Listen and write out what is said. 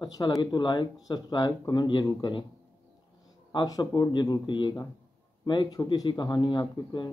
अच्छा लगे तो like, subscribe, comment ज़रूर करें। आप सपोर्ट ज़रूर करिएगा। मैं एक छोटी सी कहानी आपके।